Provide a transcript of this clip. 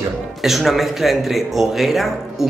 Es una mezcla entre hoguera,